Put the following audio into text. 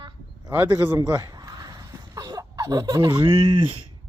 Hadi kızım kay. Uburi.